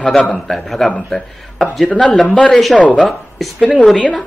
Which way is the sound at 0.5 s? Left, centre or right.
Centre.